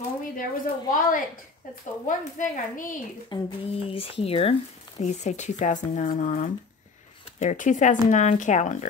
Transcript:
Only there was a wallet. That's the one thing I need. And these here, these say 2009 on them. They're 2009 calendar.